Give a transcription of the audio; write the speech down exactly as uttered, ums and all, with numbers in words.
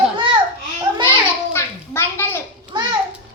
బండలు.